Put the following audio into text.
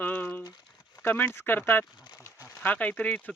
Comments करतात. हा काहीतरी.